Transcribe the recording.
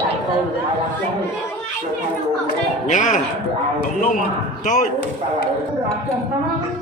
ញ៉ានំនំតូច។